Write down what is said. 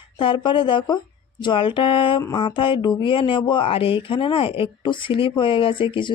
তারপরে দেখো জলটা মাথায় ডুবিয়ে নেব। আর এইখানে না একটু স্লিপ হয়ে গেছে কিছু।